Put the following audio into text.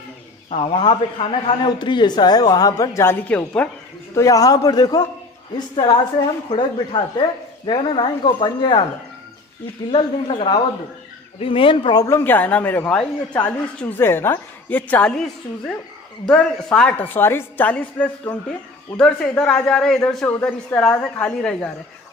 हाँ, वहाँ पे खाना खाने उतरी जैसा है वहाँ पर जाली के ऊपर। तो यहाँ पर देखो इस तरह से हम खुड़क बिठाते जगह ना इनको పని చేయాలి, ఈ పిల్లలు దీంట్లోకి రావద్దు। अभी मेन प्रॉब्लम क्या है ना मेरे भाई, ये 40 चूजे है ना, ये 40 चूजे उधर 60 सॉरी 40 प्लस 20 उधर से इधर आ जा रहे हैं, इधर से उधर, इस तरह से खाली रह जा रहे हैं।